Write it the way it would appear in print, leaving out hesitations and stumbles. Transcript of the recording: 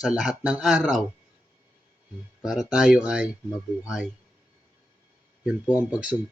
Sa lahat ng araw para tayo ay mabuhay. Yun po ang pagsumpa.